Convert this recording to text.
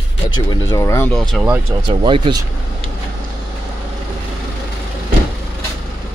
Electric windows all round, auto lights, auto wipers.